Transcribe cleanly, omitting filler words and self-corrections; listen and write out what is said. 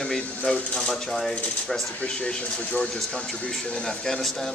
Let me note how much I expressed appreciation for George's contribution in Afghanistan.